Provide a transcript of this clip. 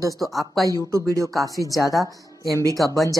दोस्तों आपका YouTube video काफ़ी ज़्यादा MB का बन।